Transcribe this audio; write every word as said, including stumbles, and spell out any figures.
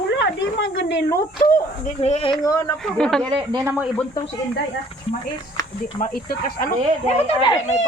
Wala, di man gani luto. Gini ingon ako. Dili, di na mo ibuntong si Inday ah. Mais, di maitik as ano. Di, di, may.